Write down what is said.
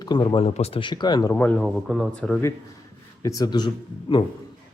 Нормального поставщика і нормального виконавця робіт. І це дуже, ну,